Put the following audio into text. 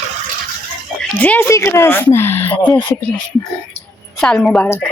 જય શ્રી કૃષ્ણ, જય શ્રી કૃષ્ણ, સાલ મુબારક.